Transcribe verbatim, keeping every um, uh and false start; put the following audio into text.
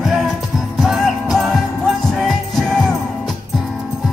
Red, pipeline, one straight.